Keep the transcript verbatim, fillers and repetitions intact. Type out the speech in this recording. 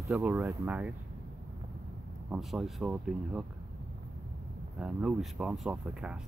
Double red maggot on a size fourteen hook. Um, no response off the cast.